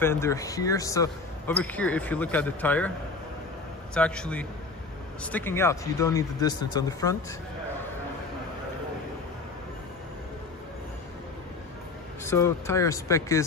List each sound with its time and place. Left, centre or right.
0.0 s speech: centre
3.9 s speech: centre
12.3 s speech: centre